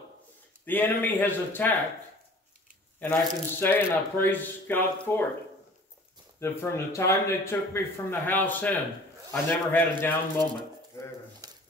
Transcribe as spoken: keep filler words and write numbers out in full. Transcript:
The enemy has attacked, and I can say, and I praise God for it, that from the time they took me from the house in, I never had a down moment. Amen.